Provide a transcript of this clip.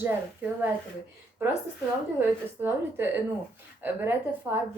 Рожевий, фіолетовий. Просто встановлюєте, ну, берете фарбу.